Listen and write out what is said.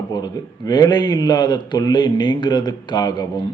போகிறது. வேலை இல்லாத தொல்லை நீங்கிறதுக்காகவும்.